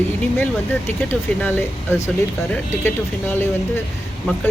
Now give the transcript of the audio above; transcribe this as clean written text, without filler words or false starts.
இனிமேல் வந்து ticket to finale அது சொல்லியிருக்காரு. Ticket to finale வந்து மக்கள்.